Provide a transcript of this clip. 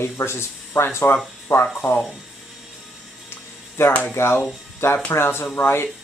Versus Francois Barcomb. There I go. Did I pronounce it right?